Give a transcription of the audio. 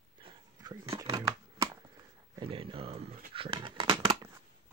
Train 2, and then train.